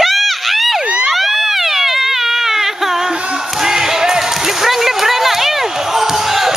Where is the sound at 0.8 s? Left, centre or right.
Right.